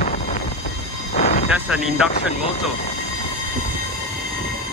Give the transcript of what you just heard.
That's an induction motor.